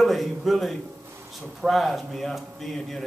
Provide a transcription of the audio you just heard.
He really surprised me after being here.